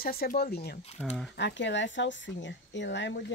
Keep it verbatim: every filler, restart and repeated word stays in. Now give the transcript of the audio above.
Essa é cebolinha. Ah. Aquela é salsinha. E lá é.